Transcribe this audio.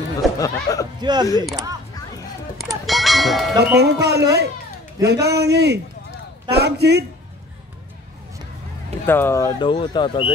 Chưa làm gì cả. Đập bóng qua lưới. Điểm cho Nhi 8-9. Cái tờ đấu tờ giấy.